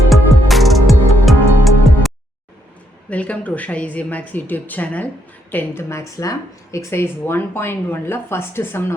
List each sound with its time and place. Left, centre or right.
0.1 s music: centre
3.1 s a woman's voice: centre
5.9 s speech: left